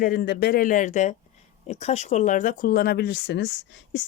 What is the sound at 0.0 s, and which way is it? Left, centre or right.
A woman's voice, left.